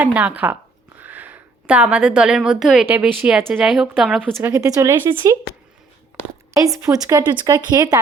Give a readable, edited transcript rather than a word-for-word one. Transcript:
আর না খা। তা আমাদের দলের মধ্যেও এটা বেশি আছে। যাই হোক, তো আমরা ফুচকা খেতে চলে এসেছি। ফুচকা টুচকা খেয়ে।